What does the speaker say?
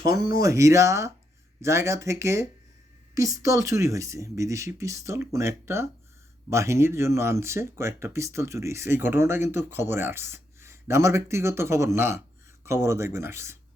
স্বর্ণ হীরা জায়গা থেকে পিস্তল চুরি হয়েছে, বিদেশি পিস্তল কোনো একটা বাহিনীর জন্য আনছে, কয়েকটা পিস্তল চুরি হয়েছে। এই ঘটনাটা কিন্তু খবরে আসছে, এটা আমার ব্যক্তিগত খবর না, খবরও দেখবেন আসছে।